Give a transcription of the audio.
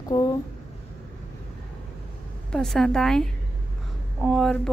को पसंद आए। और।